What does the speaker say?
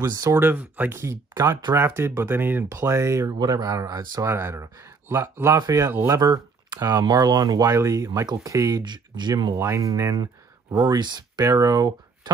Was sort of like he got drafted, but then he didn't play or whatever. I don't know. So I don't know. Lafayette Lever, Marlon Wiley, Michael Cage, Jim Linen, Rory Sparrow,